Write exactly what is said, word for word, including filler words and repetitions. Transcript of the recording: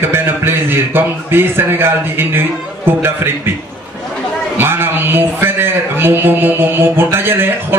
Benn plaisir comme bi Sénégal di indi Coupe d'Afrique bi, maanaam mu fédère, mu mu mu mu mu dajale.